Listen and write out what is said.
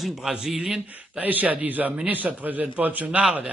In Brasilien, da ist ja dieser Ministerpräsident Bolsonaro, der